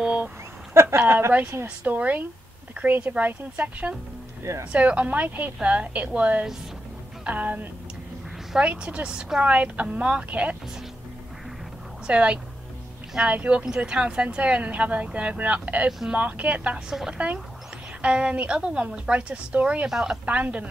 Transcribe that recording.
Writing a story, the creative writing section. Yeah. So on my paper, it was write to describe a market. So like, if you walk into a town centre and then they have like an open market, that sort of thing. And then the other one was write a story about abandonment.